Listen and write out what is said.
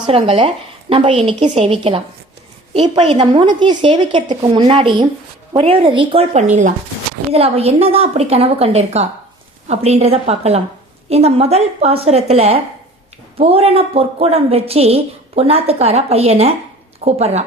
பாசுரங்களை நம்ம இன்னைக்கு சேவிக்கலாம். இப்போ இந்த மூணுத்தையும் சேவிக்கிறதுக்கு முன்னாடி ஒரே ஒரு ரீகால் பண்ணிடலாம். இதில் அவள் என்னதான் அப்படி கனவு கண்டிருக்கா அப்படின்றத பார்க்கலாம். இந்த முதல் பாசுரத்தில் பூரண பொற்குடம் வச்சு பொன்னாத்துக்கார பையனை கூப்பிட்றான்.